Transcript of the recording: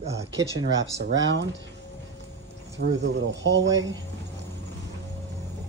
Kitchen wraps around through the little hallway.